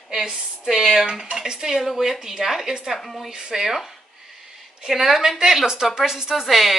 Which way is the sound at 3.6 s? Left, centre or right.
Centre.